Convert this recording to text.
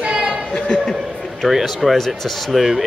Dorita squares it to Slew.